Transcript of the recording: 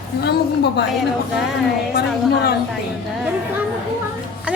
Yung amo kong babae, Pero napaka, ano, guys, parang ignorante. halo-halo tayo, guys. Ganito amo ko ah.